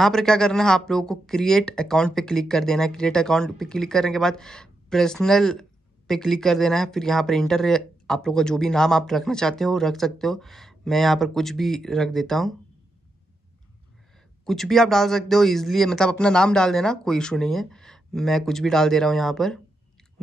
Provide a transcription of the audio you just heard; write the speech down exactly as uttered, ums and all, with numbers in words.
यहाँ पर क्या करना है, आप लोगों को क्रिएट अकाउंट पे क्लिक कर देना है। क्रिएट अकाउंट पे क्लिक करने के बाद पर्सनल पे क्लिक कर देना है। फिर यहाँ पर इंटर आप लोगों का जो भी नाम आप रखना चाहते हो रख सकते हो। मैं यहाँ पर कुछ भी रख देता हूँ, कुछ भी आप डाल सकते हो ईजिली, मतलब अपना नाम डाल देना, कोई इशू नहीं है। मैं कुछ भी डाल दे रहा हूँ यहाँ पर।